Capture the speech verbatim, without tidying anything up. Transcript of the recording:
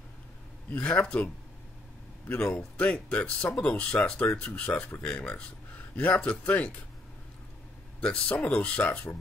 You have to, you know, think that some of those shots, thirty-two shots per game actually, you have to think that some of those shots were